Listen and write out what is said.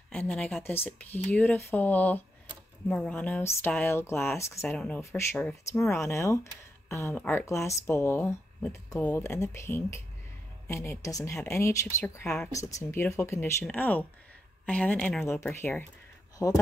And then I got this beautiful Murano style glass, because I don't know for sure if it's Murano, art glass bowl with the gold and the pink, and it doesn't have any chips or cracks. It's in beautiful condition. Oh, I have an interloper here. Hold